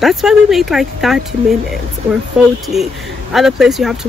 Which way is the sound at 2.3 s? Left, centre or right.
Centre.